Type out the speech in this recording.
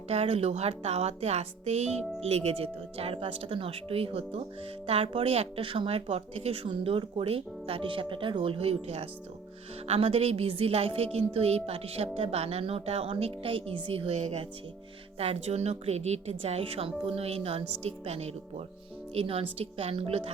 আর লোহার তাওয়াতে আসতেই লেগে যেত, 4-5টা তো নষ্টই হতো। তারপরে একটা সময়ের পর থেকে সুন্দর করে পাটিসাপটাটা রোল হয়ে উঠে আসতো। আমাদের এই বিজি লাইফে কিন্তু এই পাটিসাপটা বানানোটা অনেকটাই ইজি হয়ে গেছে। তার জন্য ক্রেডিট যায় সম্পূর্ণ এই ননস্টিক প্যানের উপর। এই ননস্টিক প্যানগুলো।